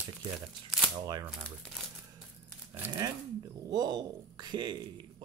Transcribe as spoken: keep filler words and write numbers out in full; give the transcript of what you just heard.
A kid. That's all I remember. And, okay.